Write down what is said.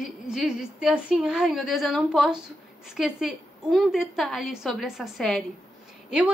De ter assim, ai meu Deus, eu não posso esquecer um detalhe sobre essa série. Eu